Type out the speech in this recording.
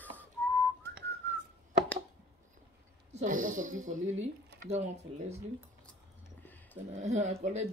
This one also give for Lily, that one for Leslie. Then I collect.